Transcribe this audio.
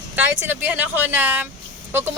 Kahit sinabihan ako na huwag ko.